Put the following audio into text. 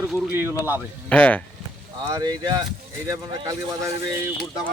গরু নিয়ে গেলো লাভে। হ্যাঁ। আর এইটা মানে কালকে বাজারে এই গরুর দাম।